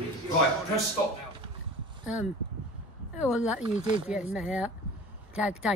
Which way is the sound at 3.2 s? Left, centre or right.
Centre.